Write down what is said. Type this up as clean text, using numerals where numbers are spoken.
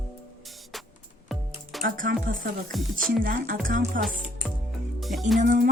Akan pasa bakın. İçinden akan pas. Ya inanılmaz.